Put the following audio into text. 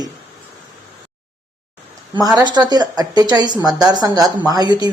महाराष्ट्रातील 48 मतदारसंघात महायुती.